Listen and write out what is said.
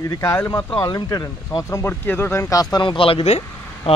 ఇది కాయలు మాత్రం అన్లిమిటెడ్ అండి. సంవత్సరం పొడికి ఏదో టైం కాస్తానే ఉంటుంది. అలాగే ఇది.